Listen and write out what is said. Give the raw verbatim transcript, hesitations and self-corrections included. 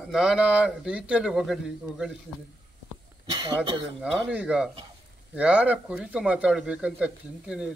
ನಾನಾ ರೀತಿಯಲ್ಲಿ ಹೊಗಳಿ ಹೊಗಳಿಸಿದೆ. ಆದರೆ ನಾನು ಈಗ ಯಾರ ಕುರಿತು ಮಾತಾಡಬೇಕಂತ ಚಿಂತನೆ.